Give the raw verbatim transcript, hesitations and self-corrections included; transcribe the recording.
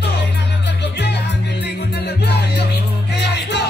Kailangan tanggapin na hanggang linggo na lang tayo. Kaya ito.